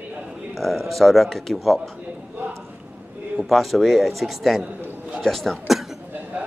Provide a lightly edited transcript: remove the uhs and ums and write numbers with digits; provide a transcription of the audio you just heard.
Saudara Khew Hock, who passed away at 6:10 just now.